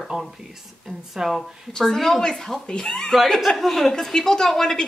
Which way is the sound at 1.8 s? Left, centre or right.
Centre.